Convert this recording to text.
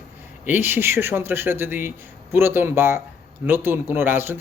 এই শীর্ষ সন্ত্রাসীরা যদি পুরাতন বা নতুন কোনো রাজনৈতিক